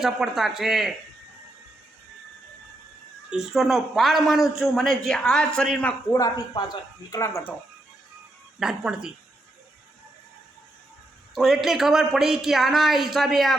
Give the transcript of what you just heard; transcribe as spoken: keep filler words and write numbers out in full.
સફળતા છે. ઈશ્વરનો પાળ માનું છું. મને જે આ શરીરમાં કોડ આપી પાછળ વિકલાંગ હતો નાનપણથી, તો એટલી ખબર પડી કે આના હિસાબે આ.